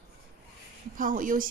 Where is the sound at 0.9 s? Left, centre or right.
Right.